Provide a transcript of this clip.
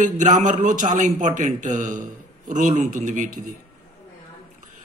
గ్రామర్లో చాలా important role ఉంటుంది వీటిది.